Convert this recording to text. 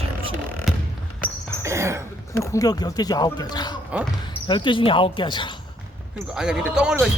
치고. 그냥 공격 10개 중에 9개 하자. 어? 10개 중에 9개 하자. 그러니까 아니 근데 덩어리가.